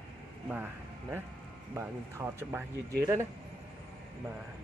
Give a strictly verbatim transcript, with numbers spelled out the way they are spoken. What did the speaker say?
បាទណាបាទខ្ញុំថតច្បាស់យឺតយឺតណាបាទ។